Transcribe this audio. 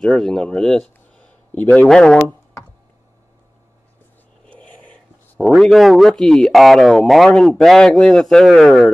Jersey number it is. eBay 101. Regal rookie auto, Marvin Bagley III.